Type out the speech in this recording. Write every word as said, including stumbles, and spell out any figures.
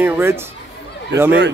Rich. You know what I mean?